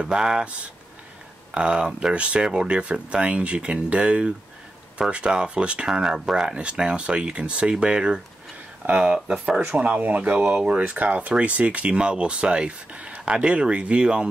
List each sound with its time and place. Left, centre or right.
0.0 s speech: centre
1.5 s speech: centre
5.9 s speech: centre; by 10.4 s right
10.4 s speech: centre
10.8 s speech: right